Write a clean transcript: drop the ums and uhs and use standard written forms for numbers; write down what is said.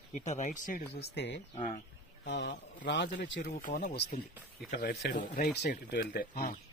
ఇట్లా right side చూస్తే రాజుల చెరువు కోన వస్తుంది. ఇక్కడ right side. Right side ఇటు వెళ్తే.